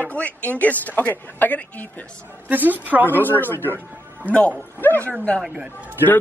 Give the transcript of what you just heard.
Chocolate Ingus. Okay, I got to eat this. This is probably one of the worst. No, those are actually good. No, these are not good. They're